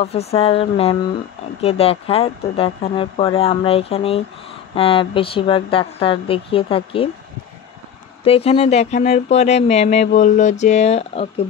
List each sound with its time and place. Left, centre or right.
0.0 s a woman's voice: left
8.2 s speech: centre